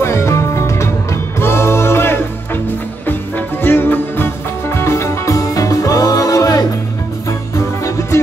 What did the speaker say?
Roll away the dew. Roll away. The dew.